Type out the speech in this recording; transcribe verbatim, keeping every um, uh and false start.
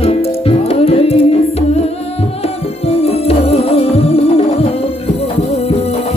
عليه سلام الله.